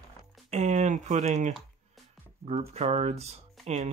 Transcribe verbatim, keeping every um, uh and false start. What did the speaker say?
And putting group cards in.